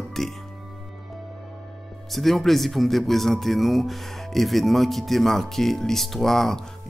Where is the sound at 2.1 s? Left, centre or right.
Centre.